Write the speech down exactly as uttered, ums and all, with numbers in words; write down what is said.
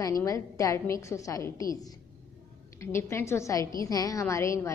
Animal that make societies. Different societies हैं हमारे।